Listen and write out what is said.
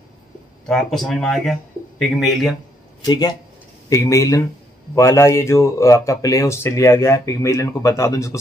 तो आपको समझ में आ गया पिग्मेलियन, ठीक है। पिग्मेलियन वाला ये जो आपका प्ले है उससे लिया गया है। पिग्मेलियन को बता दूं जिसको